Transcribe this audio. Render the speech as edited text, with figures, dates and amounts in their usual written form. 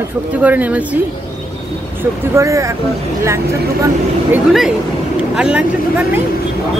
শক্তিগড়ে নেমেছি। শক্তিগড়ে এখন ল্যাংচার দোকান এগুলোই, আর ল্যাংচার দোকান নেই।